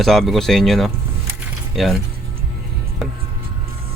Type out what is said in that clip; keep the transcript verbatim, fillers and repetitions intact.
Sabi ko sa inyo, no. Yan.